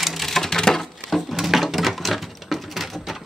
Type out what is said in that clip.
(no speech)